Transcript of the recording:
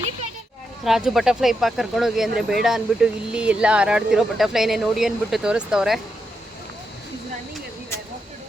Raju butterfly park ಕರ್ಕೊಂಡೋಗಿ ಅಂದರೆ ಬೇಡ ಅಂದ್ಬಿಟ್ಟು ಇಲ್ಲಿ ಎಲ್ಲ ಹಾರಾಡ್ತಿರೋ ಬಟರ್ಫ್ಲೈನೇ ನೋಡಿ ಅಂದ್ಬಿಟ್ಟು ತೋರಿಸ್ತವ್ರೆ.